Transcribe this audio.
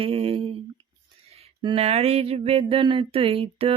নারীর বেদন তুই তো।